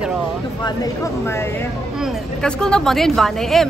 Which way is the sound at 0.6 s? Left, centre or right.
Centre.